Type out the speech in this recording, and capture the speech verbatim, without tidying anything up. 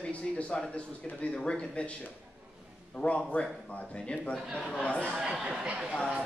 B C decided this was gonna be the Rick and Mitch show. The wrong Rick, in my opinion, but nevertheless. Uh,